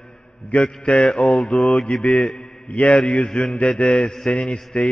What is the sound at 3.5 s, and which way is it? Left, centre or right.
Mantra, left.